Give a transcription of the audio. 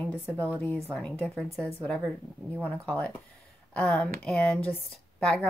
Disabilities, learning differences, whatever you want to call it, and just background.